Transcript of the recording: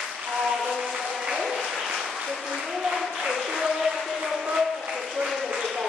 A don Natanael, que sin duda estuvo haciendo todas las gestiones necesarias.